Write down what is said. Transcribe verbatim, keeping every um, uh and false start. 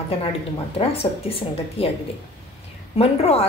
ಮಾತನಾಡಿದ್ದು ಮಾತ್ರ ಸತ್ಯ ಸಂಗತಿಯಾಗಿದೆ. ಮನ್ರೋ.